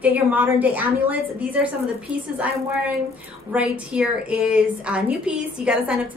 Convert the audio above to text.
Get your modern day amulets. These are some of the pieces I'm wearing. Right here is a new piece. You got to sign up to